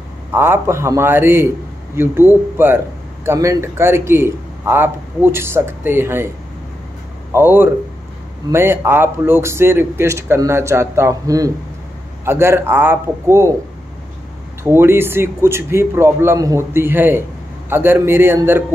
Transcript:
आप हमारे यूट्यूब पर कमेंट करके आप पूछ सकते हैं। और मैं आप लोग से रिक्वेस्ट करना चाहता हूँ, अगर आपको थोड़ी सी कुछ भी प्रॉब्लम होती है, अगर मेरे अंदर।